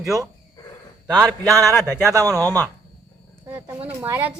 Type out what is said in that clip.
જો તાર પેલા નારા ધચ્યા તા મને હોમાં. તમને માર્યા.